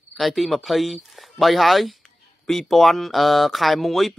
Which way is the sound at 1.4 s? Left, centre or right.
Centre.